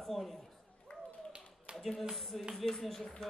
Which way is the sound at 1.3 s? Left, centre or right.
Right.